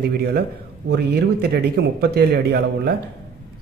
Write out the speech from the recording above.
இந்த வீடியோவில் ஒரு 28 அடிக்கு 37 அடி அளவுள்ள.